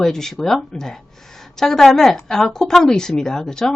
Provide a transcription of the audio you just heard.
해주시고요. 네. 자, 그 다음에, 쿠팡도 있습니다. 그죠?